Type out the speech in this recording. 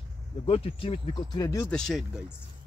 We're going to trim it because to reduce the shade, guys.